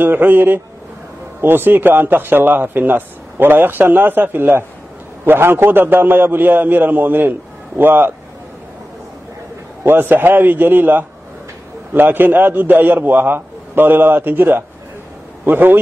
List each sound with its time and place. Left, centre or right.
0.0 s speech: right
9.8 s speech: right